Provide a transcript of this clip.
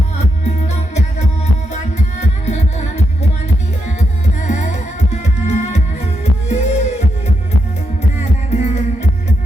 น้องจะรอวันนั้นวันนี้ น่ารักนะ